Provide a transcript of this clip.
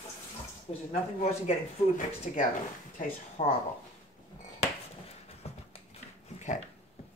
Because there's nothing worse than getting food mixed together. It tastes horrible. Okay.